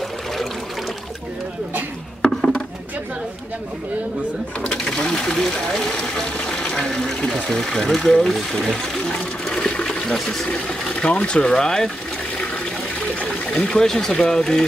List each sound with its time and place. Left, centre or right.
4.8 s speech: centre
7.4 s speech: centre
9.5 s toilet flush: left
10.5 s speech: centre
13.0 s a sound: left
13.6 s speech: centre